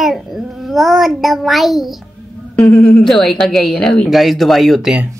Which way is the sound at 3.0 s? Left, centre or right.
Centre.